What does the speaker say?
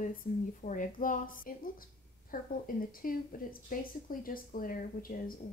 With some Youthforia gloss. It looks purple in the tube, but it's basically just glitter, which is